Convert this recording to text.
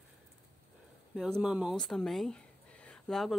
Meus mamãos também. Logo,